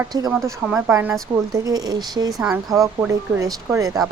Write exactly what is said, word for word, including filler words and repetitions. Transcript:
ঠিক মতো সময় পায় না, স্কুল থেকে এসেই স্নান খাওয়া করে একটু রেস্ট করে তারপর।